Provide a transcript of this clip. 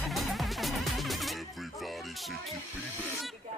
Everybody shake it, baby.